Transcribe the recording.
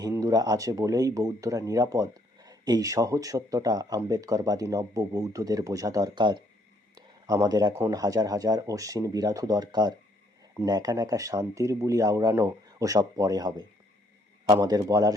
হিন্দুরা আছে বলেই বৌদ্ধরা নিরাপদ, এই সহজ সত্যটা আম্বেদকরবাদী নব্য বৌদ্ধদের বোঝা দরকার। আমাদের এখন হাজার হাজার অশ্বিন বিরাথু দরকার। ন্যাকা ন্যাকা শান্তির বুলি আওড়ানো ওসব পরে হবে। আমাদের বলার।